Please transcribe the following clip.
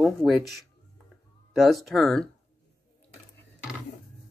Which does turn.